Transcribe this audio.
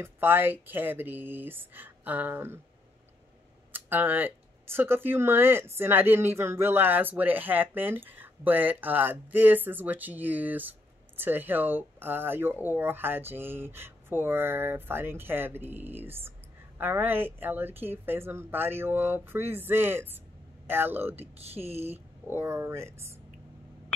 Fight cavities. Took a few months and I didn't even realize what had happened, but this is what you use to help your oral hygiene for fighting cavities. All right, Aloe Dakey Face and Body Oil presents Aloe Dakey Oral Rinse.